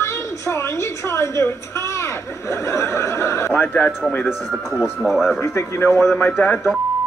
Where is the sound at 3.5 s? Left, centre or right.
Left.